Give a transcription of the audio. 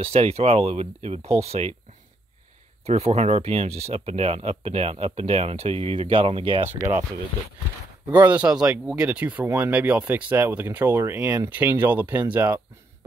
A steady throttle, it would pulsate 300 or 400 RPMs, just up and down, up and down, up and down until you either got on the gas or got off of it. But regardless, I was like, we'll get a 2-for-1. Maybe I'll fix that with a controller and change all the pins out.